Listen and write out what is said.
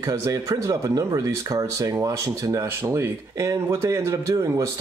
Because they had printed up a number of these cards saying Washington National League, and what they ended up doing was